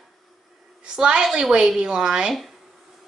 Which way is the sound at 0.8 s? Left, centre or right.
Centre.